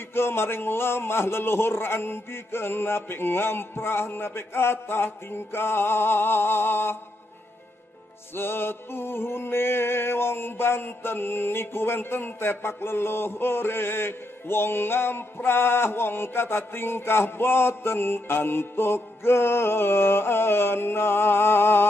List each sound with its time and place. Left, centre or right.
0.1 s music: left
8.4 s music: left